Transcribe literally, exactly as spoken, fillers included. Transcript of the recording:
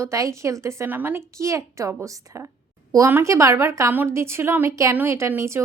তাই খেলতেছে না, মানে কি একটা অবস্থা। ও আমাকে বারবার কামড় দিচ্ছিল, আমি কেন এটা নিচে।